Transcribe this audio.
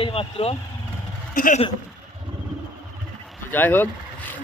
মাত্র। যাই হোক।